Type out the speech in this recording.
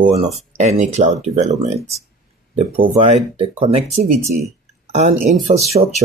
Of any cloud development. They provide the connectivity and infrastructure.